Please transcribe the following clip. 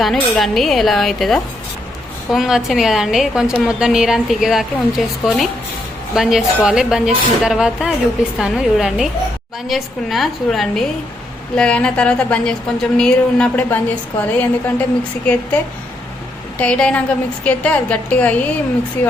చూడండి ఎలా అవుతుందో. పొంగు వచ్చింది కదండి. కొంచెం మొత్తం నీరంతా తిగ్గేదాకా ఉంచేసుకొని బంద్ చేసుకోవాలి. బంద్ చేసుకున్న తర్వాత చూపిస్తాను చూడండి. బంద్ చేసుకున్నా చూడండి. ఇలాగైనా తర్వాత బంద్ చేసి కొంచెం నీరు ఉన్నప్పుడే బంద్ చేసుకోవాలి. ఎందుకంటే మిక్సీకి ఎత్తే టైట్ అయినాక మిక్సీకి ఎత్తే అది గట్టిగా అయ్యి మిక్సీ.